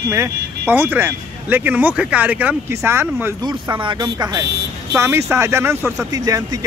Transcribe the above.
में पहुंच रहे हैं, लेकिन मुख्य कार्यक्रम किसान मजदूर समागम का है। स्वामी सहजानंद सरस्वती जयंती के।